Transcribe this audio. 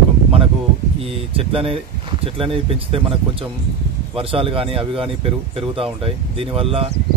మనకు ఈ చెట్లనేవి పెంచితే మనకు కొంచెం వర్షాలు కానీ అవి కానీ పెరుగుతూ ఉంటాయి. దీనివల్ల.